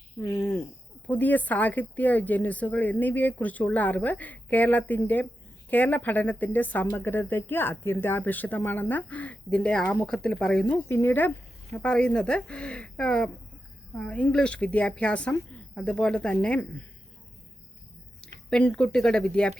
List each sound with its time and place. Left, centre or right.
0.2 s a woman's voice: left; by 10.8 s centre
10.8 s speech: left
11.7 s a woman's voice: centre
18.2 s speech: centre